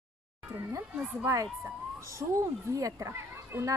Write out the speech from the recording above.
Инструмент называется «Шум ветра». У нас